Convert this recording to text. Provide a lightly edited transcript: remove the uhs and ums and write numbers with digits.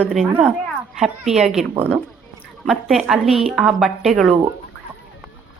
ಹ್ಯಾಪಿಯಾಗಿರ್ಬೋದು. ಮತ್ತು ಅಲ್ಲಿ ಆ ಬಟ್ಟೆಗಳು.